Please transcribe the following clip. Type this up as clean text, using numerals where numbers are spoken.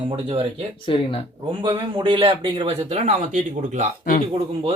முடிஞ்ச வரைக்கும். சரிங்கண்ணா. ரொம்பவே முடியல அப்படிங்கிற பட்சத்தில் நாம தீட்டி கொடுக்கலாம். தீட்டி கொடுக்கும்போது.